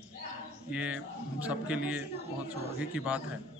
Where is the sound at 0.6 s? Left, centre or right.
Centre.